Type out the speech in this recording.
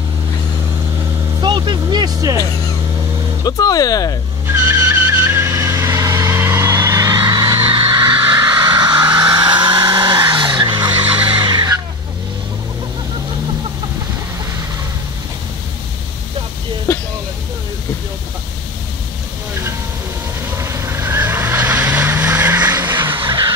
Sołtys w mieście! No co jest? Ja pierdolę, to jest idiota.